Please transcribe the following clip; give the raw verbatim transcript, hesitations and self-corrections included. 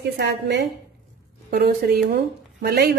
के साथ मैं परोस रही हूँ मलाई।